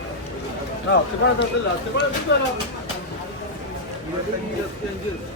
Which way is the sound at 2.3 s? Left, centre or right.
Left.